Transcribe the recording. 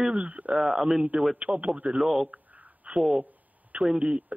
I mean, they were top of the log for 20.